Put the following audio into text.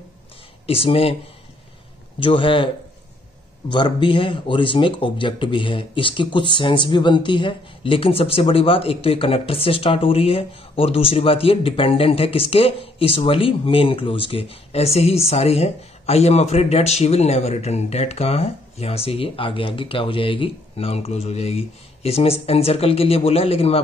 इसमें जो है वर्ब भी है और इसमें एक ऑब्जेक्ट भी है, इसकी कुछ सेंस भी बनती है। लेकिन सबसे बड़ी बात, एक तो ये कनेक्टर से स्टार्ट हो रही है और दूसरी बात ये डिपेंडेंट है किसके, इस वाली मेन क्लोज के। ऐसे ही सारी हैं। I am afraid that she will never return, that कहाँ है, यहाँ से ये आगे आगे क्या हो जाएगी, नाउन क्लोज हो जाएगी। इसमें एनसर्कल के लिए बोला है, लेकिन मैं।